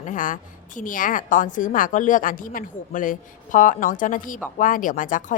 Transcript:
นะคะ ทีเนี้ยตอนซื้อมาก็เลือกอันที่มันหุบมาเลย เพราะน้องเจ้าหน้าที่บอกว่าเดี๋ยวมันจะค่อย